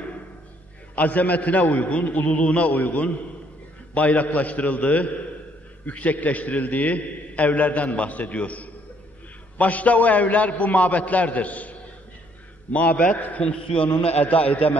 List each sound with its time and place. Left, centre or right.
0.9 s a man's voice: left
2.7 s a man's voice: left
12.7 s a man's voice: left
13.4 s a man's voice: left
13.8 s a man's voice: left